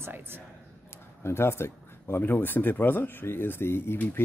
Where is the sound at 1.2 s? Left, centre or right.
Left.